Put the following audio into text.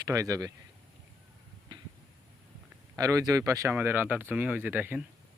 হয়ে যাবে। আর ওই যে ওই পাশে আমাদের আদার জমি, ওই যে দেখেন।